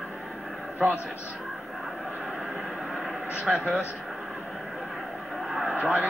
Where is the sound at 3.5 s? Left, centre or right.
Centre.